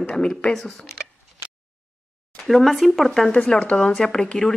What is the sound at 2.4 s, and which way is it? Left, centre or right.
Speech, centre.